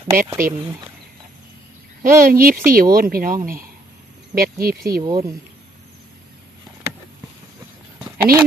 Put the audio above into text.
แบตเต็ม เออ 24 โวลต์พี่น้องนี่ แบต 24 โวลต์ อันนี้